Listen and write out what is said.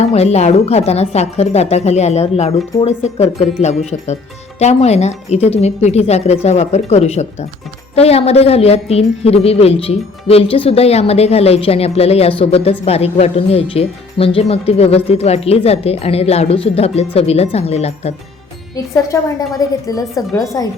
त्यामुळे लाडू खाताना साखर दाताखाली आल्यावर लाडू थोडेसे करकरीत लागू शकतात. त्यामुळे ना इथे तुम्ही पिठी साखरेचा वापर करू शकता. तर यामध्ये घालूया 3 हिरवी वेलची. वेलचीसुद्धा यामध्ये घालायची आणि आपल्याला यासोबतच बारीक वाटून घ्यायची, म्हणजे मग ती व्यवस्थित वाटली जाते आणि लाडूसुद्धा आपल्या चवीला चांगले लागतात. मिक्सरच्या भांड्यामध्ये घेतलेलं सगळं साहित्य.